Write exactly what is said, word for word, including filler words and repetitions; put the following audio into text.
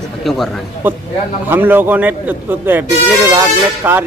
क्यों कर रहे हैं? हम लोगों ने बिजली विभाग में कार्य।